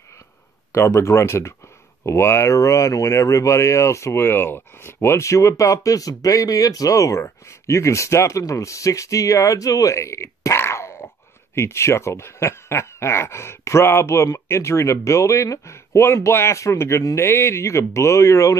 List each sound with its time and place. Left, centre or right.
0.7 s speech: left